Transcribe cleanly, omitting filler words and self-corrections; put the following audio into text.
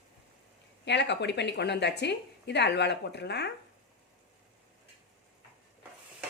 ஏலக்காய் பொடி பண்ணி கொண்டு வந்தாச்சு. இதை அல்வாவில் போட்டுடலாம்.